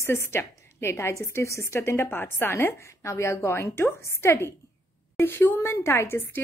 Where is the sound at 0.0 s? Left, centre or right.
Left.